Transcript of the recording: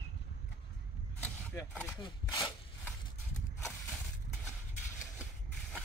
بیا.